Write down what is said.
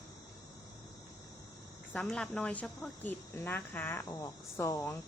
สำหรับนอยเฉพาะกิจนะคะออก2